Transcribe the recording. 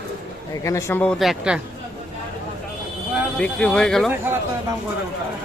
এখানে সম্ভবত একটা বিক্রি হয়ে গেল।